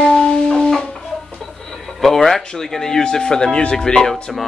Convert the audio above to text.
But we're actually going to use it for the music video tomorrow.